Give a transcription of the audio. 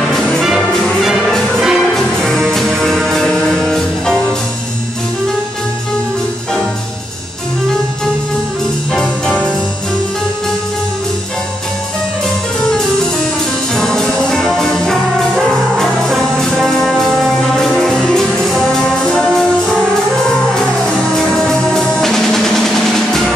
(no speech)